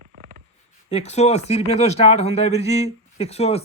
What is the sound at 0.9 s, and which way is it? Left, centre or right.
Speech, centre.